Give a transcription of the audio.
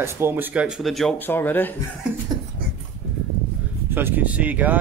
Spawn with Skates with the jokes already. So as you can see, guys.